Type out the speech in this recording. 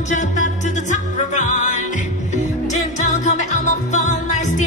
Jump up to the top of the run. Then don't call me on my phone. I still.